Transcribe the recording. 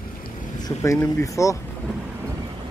Which we've been in before.